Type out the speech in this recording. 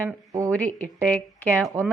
ഊരി ഇട്ടേക്കാം. ഒന്ന്.